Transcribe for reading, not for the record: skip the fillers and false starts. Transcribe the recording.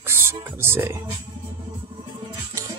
Gotta say.